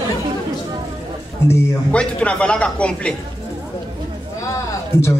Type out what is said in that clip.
Ndio. Kwetu tunavalaka complet. Njo.